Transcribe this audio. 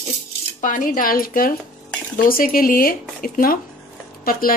पानी डालकर डोसे के लिए इतना पतला।